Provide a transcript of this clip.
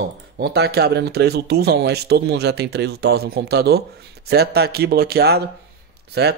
Vamos estar aqui abrindo 3uTools, normalmente todo mundo já tem 3uTools no computador, certo? Tá aqui bloqueado, certo?